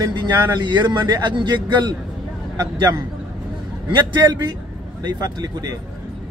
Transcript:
Leen di ñaanal yërmande ak njéggal ak jàmm. Ñetteel bi day fàttaliku dee.